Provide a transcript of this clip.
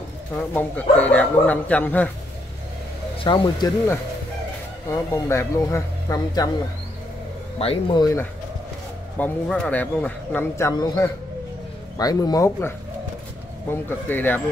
Đó, bông cực kỳ đẹp luôn, 500 ha. 69 nè. Đó, bông đẹp luôn ha, 500 nè. 70 nè. Bông cũng rất là đẹp luôn nè, 500 luôn ha. 71 nè. Bông cực kỳ đẹp luôn.